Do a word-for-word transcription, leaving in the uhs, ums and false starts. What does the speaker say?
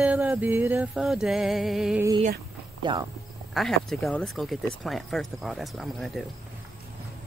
A beautiful day. Y'all, I have to go. Let's go get this plant first of all. That's what I'm gonna do.